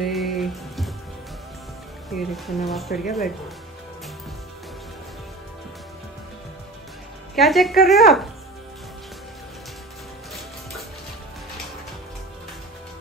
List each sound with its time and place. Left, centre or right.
0.1 s music: centre
2.1 s speech: centre
2.9 s speech: left
7.3 s speech: centre